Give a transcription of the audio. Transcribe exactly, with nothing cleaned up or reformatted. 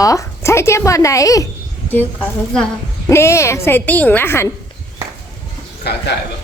ใช้เจ็บบอลไหน เจ็บขาซ้าย แน่ใส่ติ่งละหัน ขาจ่ายบ่?